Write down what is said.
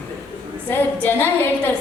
Sir, ಜನ ಹೇಳ್ತಾರೆ.